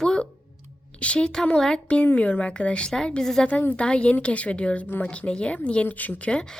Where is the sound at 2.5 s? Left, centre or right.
Left.